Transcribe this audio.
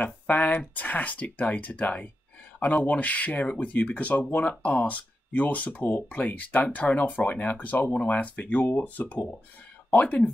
A fantastic day today, and I want to share it with you because I want to ask your support. Please don't turn off right now because I want to ask for your support. I've been